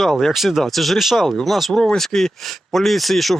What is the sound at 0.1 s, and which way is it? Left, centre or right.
Speech, centre.